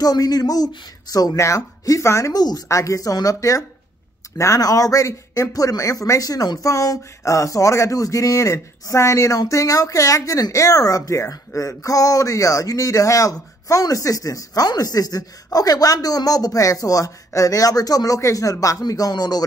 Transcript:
Told me he need to move. So now he finally moves. I gets on up there. Now I already inputted my information on the phone. So all I got to do is get in and sign in on thing. Okay, I get an error up there. Call the, you need to have phone assistance. Phone assistance. Okay, well, I'm doing mobile pass, so they already told me location of the box. Let me go on over.